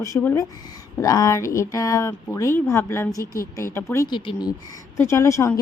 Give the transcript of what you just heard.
অবশ্যই বলবে। আর এটা পরেই ভাবলাম যে কেকটা এটা পরেই কেটে নিই। তো চলো সঙ্গে।